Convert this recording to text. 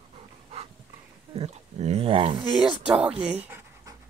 This doggy.